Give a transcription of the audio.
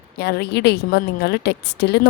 ഞാൻ റീഡ് ചെയ്യുമ്പോൾ നിങ്ങൾ ടെക്സ്റ്റിൽ.